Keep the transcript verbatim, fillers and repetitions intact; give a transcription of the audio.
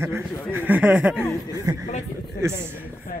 It's But like, it's amazing.